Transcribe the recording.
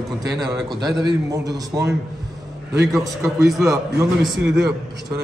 Kontejnera, rekao daj da vidim, možda ga slomim, da vidim kako izgleda i onda mi sin ideja, pošto ja ne.